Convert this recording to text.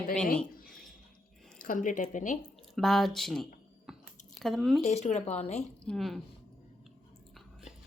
అయిపోయినాయి. కంప్లీట్ అయిపోయినాయి. బాగా వచ్చినాయి కదా మమ్మీ? టేస్ట్ కూడా బాగున్నాయి.